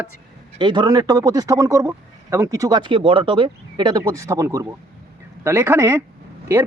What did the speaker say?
এই ধরনের টবে প্রতিস্থাপন করব এবং কিছু গাছকে বড় টবে এটাতে প্রতিস্থাপন করব। তাহলে এখানে এর